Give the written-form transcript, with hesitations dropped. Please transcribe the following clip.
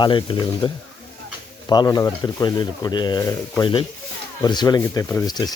ஆலயத்திலிருந்து பால்வண்ணநாதர் திருக்கோயிலில் இருக்கக்கூடிய கோயிலில் ஒரு சிவலிங்கத்தை பிரதிஷ்டை.